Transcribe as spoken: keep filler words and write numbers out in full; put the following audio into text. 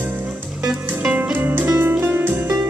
(no speech)